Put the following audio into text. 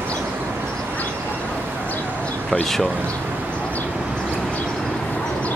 Price shot.